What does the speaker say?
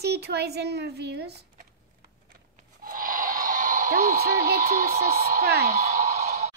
See Toys and Reviews. Don't forget to subscribe.